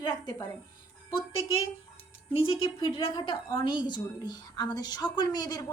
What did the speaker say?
রাখতে পারেন। প্রত্যেকে নিজেকে ফিট রাখাটা অনেক জরুরি আমাদের সকল মেয়েদের।